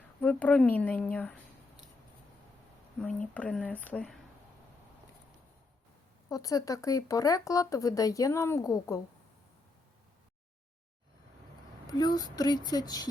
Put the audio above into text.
Випромінення мені принесли. Оце такий переклад видає нам Google. Плюс 36.